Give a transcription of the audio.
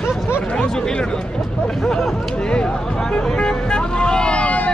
Sí.